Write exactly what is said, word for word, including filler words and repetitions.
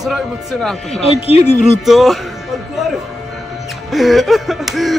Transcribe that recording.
Sono emozionato, fra. Anch'io di brutto. Ho il cuore.